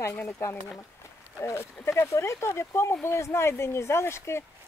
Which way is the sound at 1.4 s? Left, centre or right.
Left.